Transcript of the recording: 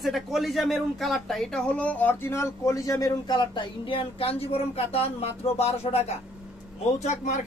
এটা কলিজা মেরুন কালারটা, এটা হলো অরিজিনাল কলিজা মেরুন কালারটা, ইন্ডিয়ান কাঞ্জিবরম কাতান, মাত্র 1200 টাকা। মৌচাক।